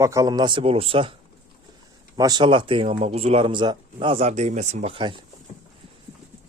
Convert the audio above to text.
Bakalım nasip olursa. Maşallah deyin ama kuzularımıza nazar değmesin bakayım.